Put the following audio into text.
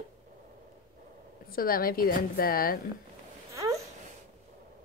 So that might be the end of that.